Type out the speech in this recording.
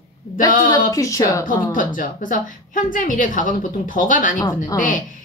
Back to the future. The 붙었죠. 그래서 현재, 미래, 과거는 보통 the가 많이 붙는데.